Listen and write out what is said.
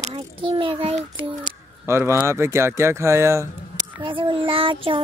Party में गई थी। और वहाँ पे क्या क्या खाया? रसगुल्ला।